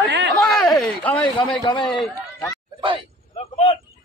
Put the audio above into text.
Kamei, kamei, kamei, kamei.